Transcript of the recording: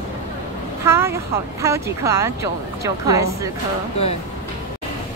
它有几颗啊？九颗还是10颗？对。